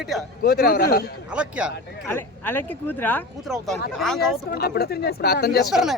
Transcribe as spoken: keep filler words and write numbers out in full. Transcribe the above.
కూతురు ఎవరా? అలక్య. అలెక్కి కూతురా? కూతురు అవుతాను. అప్పుడు ఇప్పుడు అర్థం చేసుకో.